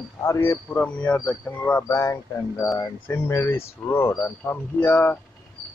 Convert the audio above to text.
RA Puram near the Canara Bank and St. Mary's Road. And from here,